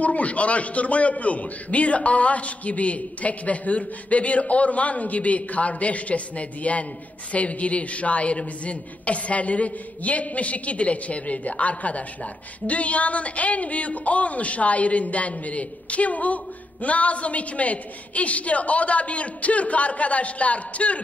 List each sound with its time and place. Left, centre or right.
0.0 s a man's voice: left